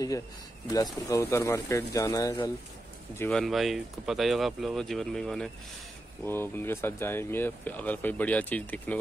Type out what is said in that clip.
ठीक है, बिलासपुर कबूतर मार्केट जाना है कल। जीवन भाई को पता ही होगा आप लोगों को, जीवन भाई कौन है, वो उनके साथ जाएंगे। अगर कोई बढ़िया चीज़ दिखने को।